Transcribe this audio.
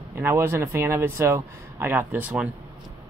And I wasn't a fan of it, so I got this one.